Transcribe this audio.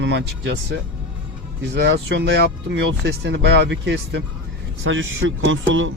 Açıkçası. İzolasyonda yaptım. Yol seslerini bayağı bir kestim. Sadece şu konsolu.